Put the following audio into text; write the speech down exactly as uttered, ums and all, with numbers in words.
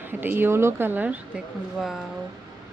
এটা yellow colour, দেখুন, wow.